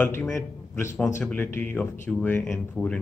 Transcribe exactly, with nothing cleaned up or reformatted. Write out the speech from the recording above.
Ultimate responsibility of Q A in food.